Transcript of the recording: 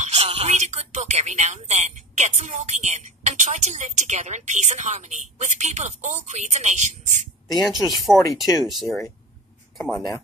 Read a good book every now and then. Get some walking in. And try to live together in peace and harmony with people of all creeds and nations. The answer is 42, Siri. Come on now.